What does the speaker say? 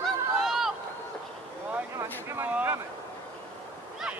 Nie ma, gramy.